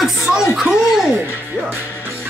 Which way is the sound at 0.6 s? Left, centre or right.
Centre.